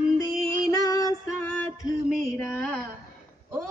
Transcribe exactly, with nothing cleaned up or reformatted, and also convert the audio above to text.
देना साथ मेरा।